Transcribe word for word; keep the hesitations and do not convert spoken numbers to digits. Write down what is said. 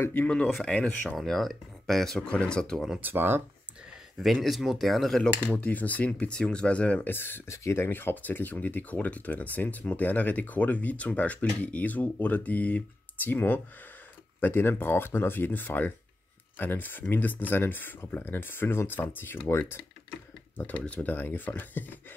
Immer nur auf eines schauen, ja, bei so Kondensatoren. Und zwar, wenn es modernere Lokomotiven sind, beziehungsweise es, es geht eigentlich hauptsächlich um die Decoder, die drinnen sind, modernere Decoder wie zum Beispiel die E S U oder die Zimo, bei denen braucht man auf jeden Fall einen, mindestens einen, hoppla, einen fünfundzwanzig Volt. Na toll, ist mir da reingefallen.